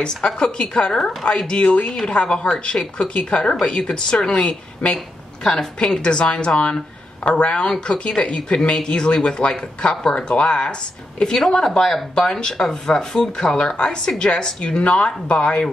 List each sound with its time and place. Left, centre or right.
0.1 s speech: centre
6.0 s speech: left